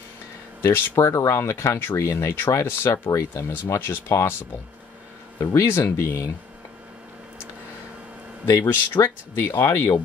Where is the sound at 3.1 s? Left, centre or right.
Left.